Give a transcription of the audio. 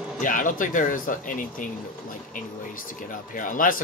Yeah, I don't think there is anything, like, any ways to get up here. Unless,